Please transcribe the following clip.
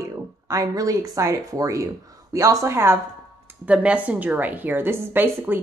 I'm really excited for you. We also have the messenger right here. This is basically